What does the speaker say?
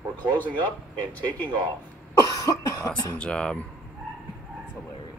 We're closing up and taking off. Awesome job. That's hilarious.